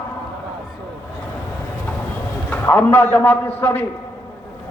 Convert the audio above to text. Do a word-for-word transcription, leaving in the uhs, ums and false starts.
আমরা জামাত ইসলামী।